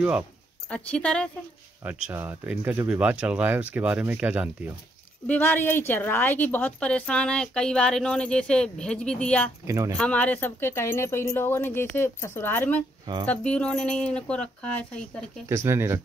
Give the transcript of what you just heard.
हो आप? अच्छी तरह से। अच्छा, तो इनका जो विवाद चल रहा है उसके बारे में क्या जानती हो? व्यवहार यही चल रहा है कि बहुत परेशान है। कई बार इन्होंने जैसे भेज भी दिया। किन्होंने? हमारे सबके कहने पे इन लोगों ने, जैसे ससुराल में। हाँ। तब भी उन्होंने नहीं इनको रखा है सही करके। किसने नहीं रखा?